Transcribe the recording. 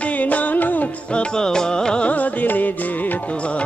నను అపవాదిని జేతువా.